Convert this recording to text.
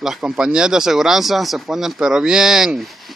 Las compañías de aseguranza se ponen pero bien.